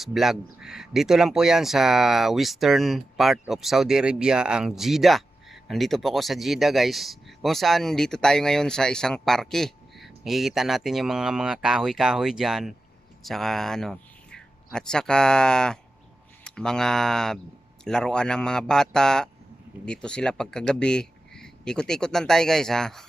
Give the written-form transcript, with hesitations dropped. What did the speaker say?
Vlog. Dito lang po yan sa western part of Saudi Arabia, ang Jeddah. Nandito po ako sa Jeddah guys, kung saan dito tayo ngayon sa isang parke. Makikita natin yung mga kahoy-kahoy dyan, saka ano, at saka mga laruan ng mga bata. Dito sila pagkagabi. Ikot-ikot lang tayo guys ha.